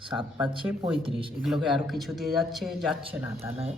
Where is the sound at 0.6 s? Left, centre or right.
Centre.